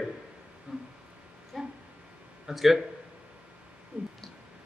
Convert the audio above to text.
Yeah. That's good.